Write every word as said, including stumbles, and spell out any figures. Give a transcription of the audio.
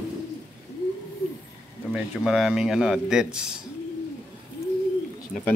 Ito medyo maraming ano, deads. So,